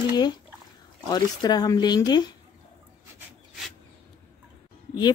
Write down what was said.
लिए और इस तरह हम लेंगे। ये।